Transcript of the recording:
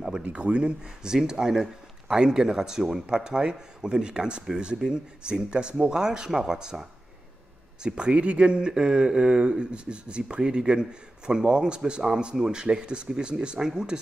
Aber die Grünen sind eine Eingenerationenpartei und wenn ich ganz böse bin, sind das Moralschmarotzer. Sie predigen von morgens bis abends nur ein schlechtes Gewissen ist ein gutes.